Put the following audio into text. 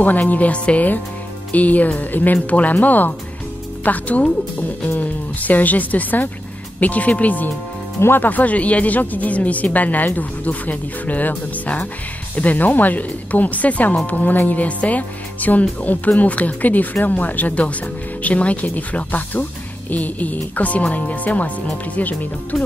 Pour un anniversaire et même pour la mort. Partout, c'est un geste simple, mais qui fait plaisir. Moi, parfois, il y a des gens qui disent, mais c'est banal d'offrir des fleurs comme ça. Eh ben non, moi, sincèrement, pour mon anniversaire, si on peut m'offrir que des fleurs, moi, j'adore ça. J'aimerais qu'il y ait des fleurs partout. Et quand c'est mon anniversaire, moi, c'est mon plaisir, je mets dans tout le